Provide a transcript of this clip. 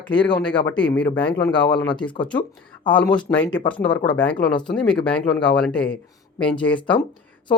క్లియర్గా ఉన్నాయి కాబట్టి మీరు బ్యాంక్ లోన్ కావాలన్నా తీసుకోవచ్చు. ఆల్మోస్ట్ 90% వరకు కూడా బ్యాంక్ లోన్ వస్తుంది. మీకు బ్యాంక్ లోన్ కావాలంటే మేము చేయిస్తాం. సో.